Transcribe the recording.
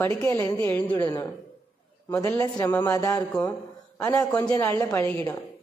படுக்கையிலேருந்து எழுந்துடணும். முதல்ல சிரமமாக தான் இருக்கும், ஆனால் கொஞ்ச நாளில் பழகிடும்.